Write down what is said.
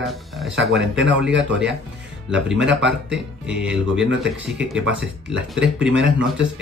Esa cuarentena obligatoria, la primera parte, el gobierno te exige que pases las 3 primeras noches.